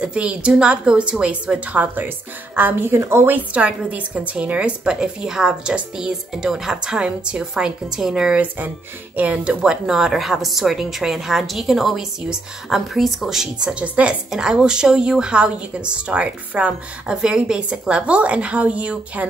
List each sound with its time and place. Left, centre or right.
0.0 s a woman's voice: centre
2.0 s a woman's voice: right
3.3 s a woman's voice: right
8.4 s a woman's voice: right
9.8 s a woman's voice: centre
13.8 s a woman's voice: right